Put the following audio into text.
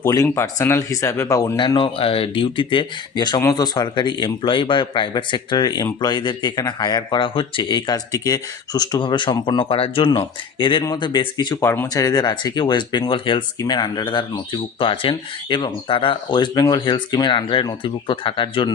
Polling personal হিসাবে বা অন্যান্য ডিউটিতে যে সমস্ত সরকারি এমপ্লয়ি বা প্রাইভেট সেক্টরের এমপ্লয়িদেরকে এখানে হায়ার করা হচ্ছে এই কাজটিকে সুষ্ঠুভাবে সম্পন্ন করার জন্য, এদের মধ্যে বেশ কিছু কর্মচারীদের আছে কি ওয়েস্ট বেঙ্গল হেলথ স্কিমের আন্ডারে তারা নথিভুক্ত আছেন এবং তারা ওয়েস্ট বেঙ্গল হেলথ স্কিমের আন্ডারে নথিভুক্ত থাকার জন্য।